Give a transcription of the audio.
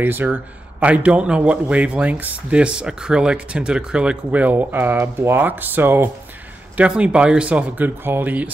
Laser. I don't know what wavelengths this acrylic, tinted acrylic will block, so definitely buy yourself a good quality